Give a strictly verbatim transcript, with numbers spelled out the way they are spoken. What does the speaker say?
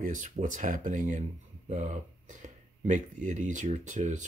What's happening and uh, make it easier to.